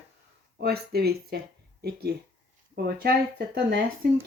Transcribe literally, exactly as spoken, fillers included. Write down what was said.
Ось дивіться, які получаються тонесенькі.